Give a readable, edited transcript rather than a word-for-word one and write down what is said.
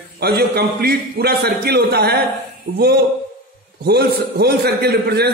और जो कंप्लीट पूरा सर्किल होता है वो whole circle represent.